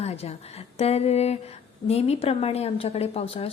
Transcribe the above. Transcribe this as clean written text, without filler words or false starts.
भाज्या. तर नेहमीप्रमाणे आमच्याकडे पावसाळा.